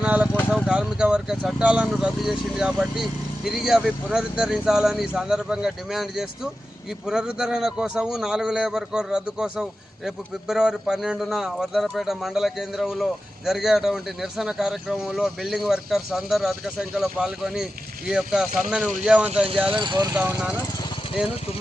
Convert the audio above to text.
కోసం కార్మిక వర్గ చట్టాలను రద్దు చేసింది కాబట్టి తిరిగి అవి పునరుద్ధరించాలని ఈ సందర్భంగా డిమాండ్ చేస్తూ, ఈ పునరుద్ధరణ కోసము 4 లేబర్ కోడ్ రద్దు కోసం రేపు ఫిబ్రవరి 12న వర్ధన్నపేట మండల కేంద్రంలో జరిగేటువంటి నిరసన కార్యక్రమంలో బిల్డింగ్ వర్కర్స్ అందరూ అధిక సంఖ్యలో పాల్గొని ఈ యొక్క సమ్మెను విజయవంతం చేయాలని కోరుతా ఉన్నాను. నేను.